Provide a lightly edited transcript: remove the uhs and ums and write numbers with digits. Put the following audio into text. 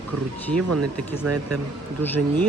Круті, вони такі, знаєте, дуже ніжні.